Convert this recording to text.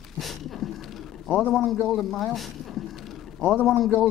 Or the one on Golden Mile, or the one on Golden.